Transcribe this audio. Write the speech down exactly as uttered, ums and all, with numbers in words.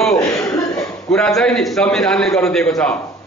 कुरा चाहिँ नि संविधानले गर्नु दिएको छ।